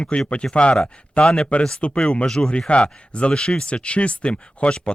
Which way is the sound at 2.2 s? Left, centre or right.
Centre.